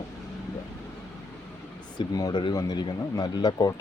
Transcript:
Zip മോഡലിൽ വന്നിരിക്കുന്ന നല്ല കോട്ടൺ.